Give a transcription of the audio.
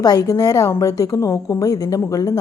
വൈകുന്നേരം ആകുമ്പോഴത്തേക്കും നോക്കുമ്പോൾ ഇതിന്റെ മുകളിൽ